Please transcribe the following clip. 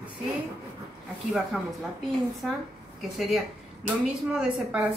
Así, aquí bajamos la pinza, que sería lo mismo de separación.